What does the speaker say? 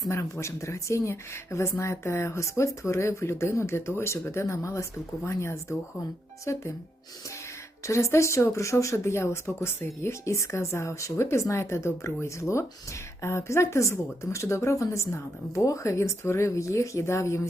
З миром Божим, дорогоцінні, ви знаєте, Господь створив людину для того, щоб людина мала спілкування з Духом Святим. Через те, що прийшовши диявол спокусив їх і сказав, що ви пізнаєте добро і зло, пізнайте зло, тому що добро вони знали. Бог, він створив їх і дав їм.